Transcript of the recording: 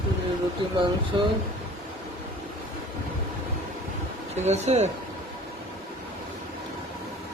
রুটি মাংস, ঠিক আছে।